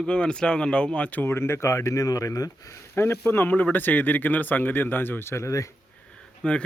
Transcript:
നിങ്ങൾക്ക് മനസ്സിലാവുന്നുണ്ടാവും ആ ചൂടിന്റെ കാഠിന്യം എന്ന് പറയുന്നത്. അതിനിപ്പോൾ നമ്മളിവിടെ ചെയ്തിരിക്കുന്നൊരു സംഗതി എന്താണെന്ന് ചോദിച്ചാൽ, അതെ നിങ്ങൾക്ക്.